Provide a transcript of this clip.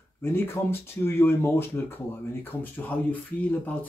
When it comes to your emotional core, when it comes to how you feel about